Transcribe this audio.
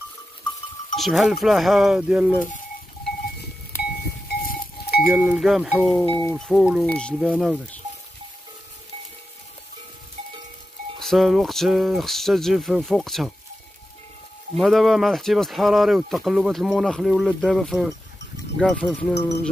ماشي بحال الفلاحة ديال القمح والفول والجلبانه وداكشي. خصها الوقت، خصها تجي في وقتها. وما دابا مع الاحتباس الحراري والتقلبات المناخ اللي ولات دابا في كاع في.